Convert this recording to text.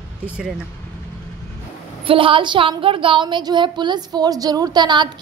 तीसरे ने। फिलहाल शामगढ़ गांव में जो है पुलिस फोर्स जरूर तैनात।